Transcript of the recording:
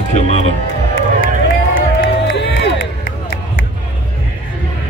Carolina.